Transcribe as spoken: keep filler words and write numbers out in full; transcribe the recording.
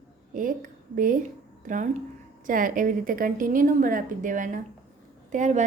એક, બે, ત્રણ, ચાર, એવી રીતે કન્ટિન્યુ નંબર આપી દેવાના. ત્યારબાદ.